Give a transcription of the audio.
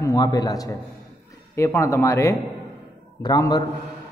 આપેલા છે, એ પણ તમારે ગ્રામર.